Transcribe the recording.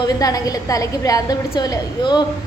ഗോവിന്ദാണെങ്കിൽ തലയ്ക്ക് ഭ്രാന്ത് പിടിച്ച പോലെ അയ്യോ.